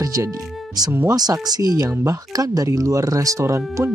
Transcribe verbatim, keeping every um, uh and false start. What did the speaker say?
Terjadi. Semua saksi yang bahkan dari luar restoran pun.